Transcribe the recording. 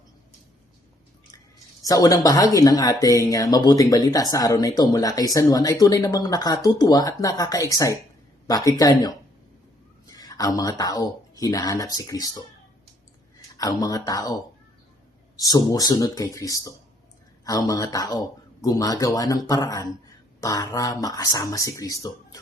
Sa unang bahagi ng ating mabuting balita sa araw na ito mula kay San Juan ay tunay namang nakatutuwa at nakaka-excite. Bakit kanyo? Ang mga tao hinahanap si Kristo. Ang mga tao sumusunod kay Kristo. Ang mga tao gumagawa ng paraan para makasama si Kristo.